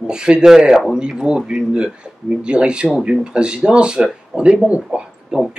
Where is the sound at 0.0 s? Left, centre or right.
Centre.